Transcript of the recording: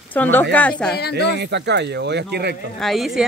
Son dos casas. ¿Es en esta calle o es aquí recto? Ahí sí.